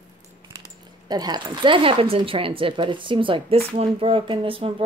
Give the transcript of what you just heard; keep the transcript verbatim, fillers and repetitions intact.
That happens. That happens in transit, but it seems like this one broke and this one broke.